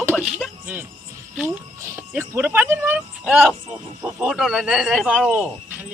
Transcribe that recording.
ભત્રીજા, તું એક ફોટો પાડજે ને મારો. ફોટો નહીં પાડો.